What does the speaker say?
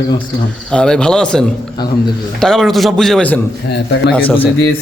ভাই ভালো আছেন? আলহামদুলিল্লাহ। টাকা পয়সা তো সব বুঝে পাইছেন? হ্যাঁ, টাকা বুঝে দিয়েছি।